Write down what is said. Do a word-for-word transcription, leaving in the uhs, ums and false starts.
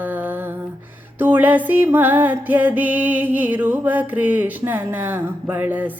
ತುಳಸಿ ಮಧ್ಯದಿ ಇರುವ ಕೃಷ್ಣನ ಬಳಸಿ.